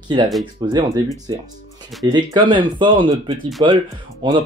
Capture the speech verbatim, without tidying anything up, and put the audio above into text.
qu'il avait exposé en début de séance. Il est quand même fort, notre petit Paul. On en